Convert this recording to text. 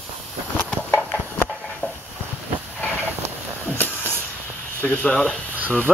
Check this out. So